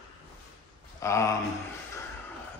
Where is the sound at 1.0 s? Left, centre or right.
Centre.